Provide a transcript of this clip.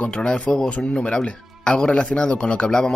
Controlar el fuego son innumerables. Algo relacionado con lo que hablábamos.